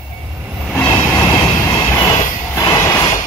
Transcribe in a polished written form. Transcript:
(no speech)